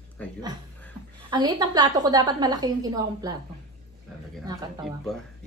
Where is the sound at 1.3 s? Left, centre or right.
Centre.